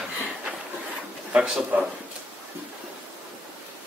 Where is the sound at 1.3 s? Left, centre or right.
Right.